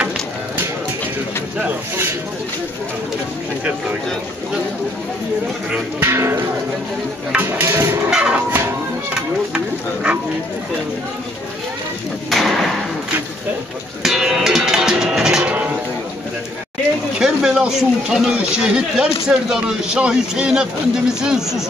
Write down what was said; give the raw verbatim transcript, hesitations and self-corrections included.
Kerbela Sultanı, Şehitler Serdarı, Şah Hüseyin Efendimizin susuz.